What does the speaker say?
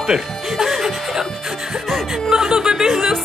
Ja. Mamma befinner.